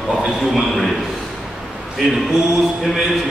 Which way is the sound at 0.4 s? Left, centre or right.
Centre.